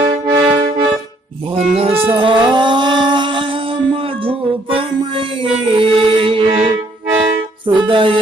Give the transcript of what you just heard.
మనసా మధుపమై హృదయ.